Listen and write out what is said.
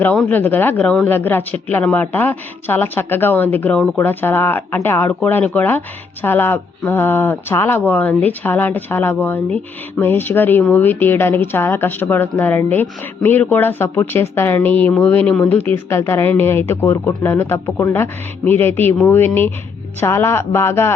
Ground ఉంది కదా, ground దగ్గర ఆ చెట్లు అనమాట. చాలా చక్కగా ఉంది గ్రౌండ్ కూడా. చాలా అంటే ఆడుకోవడానికి కూడా చాలా చాలా బాగుంది. చాలా అంటే చాలా బాగుంది. మహేష్ గారు ఈ మూవీ తీయడానికి చాలా కష్టపడుతున్నారండి. మీరు కూడా సపోర్ట్ చేస్తారని, ఈ మూవీని ముందుకు తీసుకెళ్తారని నేనైతే కోరుకుంటున్నాను. తప్పకుండా మీరైతే ఈ మూవీని చాలా బాగా.